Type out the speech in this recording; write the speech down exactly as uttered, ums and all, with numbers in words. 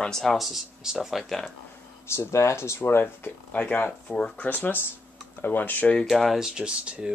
Friends' houses and stuff like that. So that is what I've I got for Christmas. I want to show you guys just to.